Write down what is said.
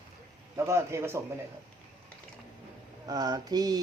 แล้วก็เทผสมไปเลยครับ ที่